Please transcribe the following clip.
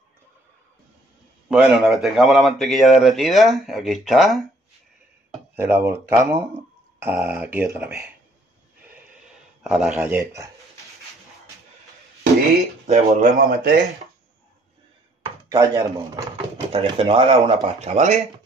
Bueno, una vez tengamos la mantequilla derretida, aquí está, se la volcamos aquí otra vez, a las galletas. Y le volvemos a meter caña al mono, hasta que se nos haga una pasta, ¿vale?